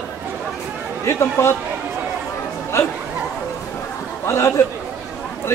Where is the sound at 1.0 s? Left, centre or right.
Left.